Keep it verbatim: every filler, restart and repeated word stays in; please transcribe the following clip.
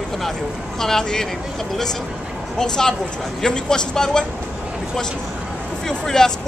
Come out here. If you come out here and come to listen, Most High brought you out here. You have any questions, by the way? Any questions? You feel free to ask.